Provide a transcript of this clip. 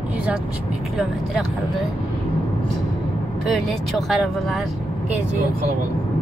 161 kilometre kaldı. Böyle çok arabalar geziyor. Yol kalabalık.